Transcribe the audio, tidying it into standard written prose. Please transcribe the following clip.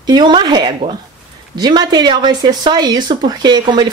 E uma régua. De material vai ser só isso, porque como ele